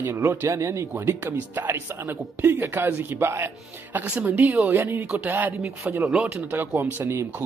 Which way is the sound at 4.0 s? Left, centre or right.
Centre.